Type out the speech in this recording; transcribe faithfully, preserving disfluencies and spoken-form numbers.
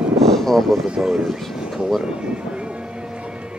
Hum of the motors pulling it.